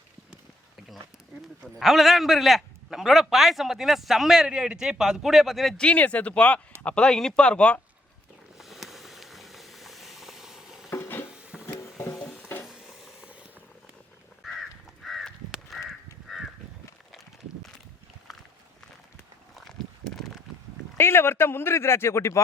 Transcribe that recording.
அவ்வளோதான் நண்பர்களே, நம்மளோட பாயசம் பார்த்தீங்கன்னா செம்மையாக ரெடி ஆகிடுச்சு. இப்போ அது கூட பார்த்தீங்கன்னா ஜீனியை சேர்த்துப்போம், அப்போ தான் இனிப்பாக இருக்கும். கையில் வறுத்த முந்திரி திராட்சையை கொட்டிப்போம்.